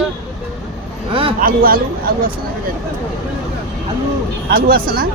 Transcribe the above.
আলু আলু আলু আছে না? আলু আছে না?